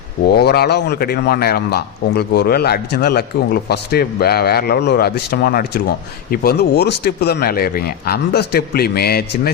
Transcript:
ஓவராலாக உங்களுக்கு கடினமான நேரம் தான். உங்களுக்கு ஒரு வேளை அடிச்சிருந்தா லக்கு, உங்களுக்கு ஃபஸ்ட்டே வேறு லெவலில் ஒரு அதிர்ஷ்டமான அடிச்சிருக்கும். இப்போ வந்து ஒரு ஸ்டெப்பு தான் மேலே ஏறுறீங்க. அந்த ஸ்டெப்லேயுமே சின்ன